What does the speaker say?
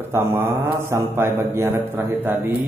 Pertama sampai bagian ref terakhir tadi.